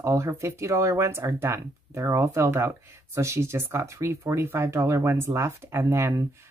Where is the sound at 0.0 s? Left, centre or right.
Right.